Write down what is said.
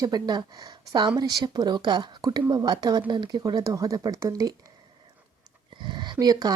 సామరస్యపూర్వక కుటుంబ వాతావరణానికి కూడా దోహదపడుతుంది. మీ యొక్క.